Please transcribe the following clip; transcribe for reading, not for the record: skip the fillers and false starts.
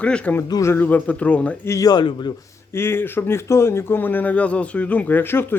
Кришками дуже любить Петровна, і я люблю. І щоб ніхто нікому не нав'язував свою думку. Якщо хтось